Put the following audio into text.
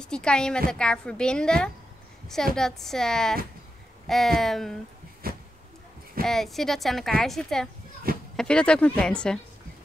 Die kan je met elkaar verbinden, zodat ze aan elkaar zitten. Heb je dat ook met mensen?